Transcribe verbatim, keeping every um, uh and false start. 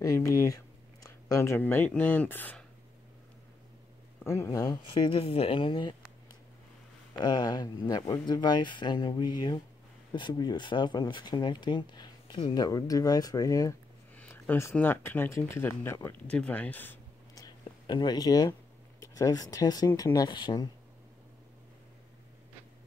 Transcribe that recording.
Maybe under maintenance. I don't know. See, this is the internet. Uh, network device and the Wii U. This is Wii U itself, and it's connecting to the network device right here. And it's not connecting to the network device. And right here, it says testing connection.